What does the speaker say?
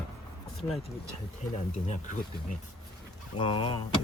슬라이딩이 잘 되냐 안 되냐 그것 때문에.